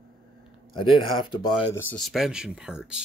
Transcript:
I did have to buy the suspension parts.